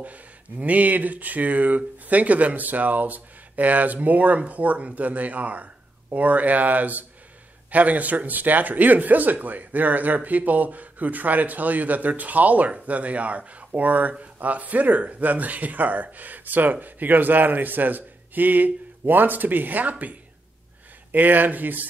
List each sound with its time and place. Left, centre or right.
0.0 s speech: right